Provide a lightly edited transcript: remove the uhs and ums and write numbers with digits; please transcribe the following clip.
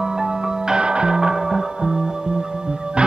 (no speech)